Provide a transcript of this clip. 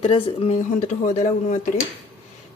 මේ හොඳට හොදලා උණු වතුරේ.